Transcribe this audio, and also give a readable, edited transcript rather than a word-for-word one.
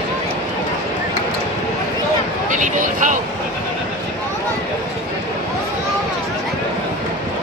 Billy Bull.